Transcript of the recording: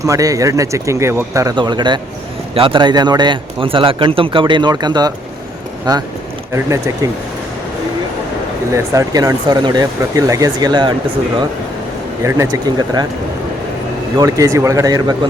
ಮಾಡಿ ಎರಡನೇ ಚೆಕ್ಕಿಂಗ್ಗೆ ಹೋಗ್ತಾ ಇರೋದು ಒಳಗಡೆ. ಯಾವ ಥರ ಇದೆ ನೋಡಿ, ಒಂದ್ಸಲ ಕಣ್ ತುಂಬ್ಕೊಬಿಡಿ ನೋಡ್ಕೊಂಡು. ಹಾಂ, ಎರಡನೇ ಚೆಕ್ಕಿಂಗ್. ಇಲ್ಲಿ ಸರ್ಟ್ಕೇನ ಅಂಟಿಸೋರೆ ನೋಡಿ, ಪ್ರತಿ ಲಗೇಜ್ಗೆಲ್ಲ ಅಂಟಿಸಿದ್ರು. ಎರಡನೇ ಚೆಕ್ಕಿಂಗ್ ಹತ್ರ 7 ಕೆಜಿ ಒಳಗಡೆ ಇರಬೇಕು.